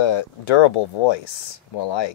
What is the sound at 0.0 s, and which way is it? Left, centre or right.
Speech, left.